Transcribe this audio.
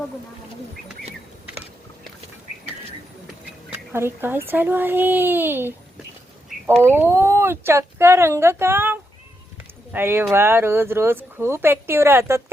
अरे, काय चालू आहे? ओ, चक्क रंगकाम. अरे वा, रोज रोज खूप ॲक्टिव्ह राहतात.